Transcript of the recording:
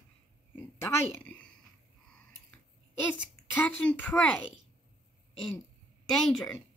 and dying. It's catching prey in danger.